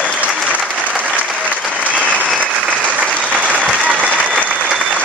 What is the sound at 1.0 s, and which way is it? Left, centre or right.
Applause, right.